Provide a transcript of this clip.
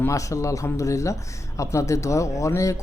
মাশাআল্লাহ, আলহামদুলিল্লাহ, আপনাদের দোয়া অনেক।